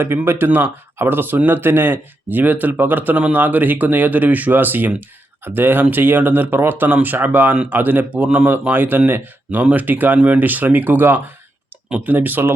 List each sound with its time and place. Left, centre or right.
0.3 s speech: right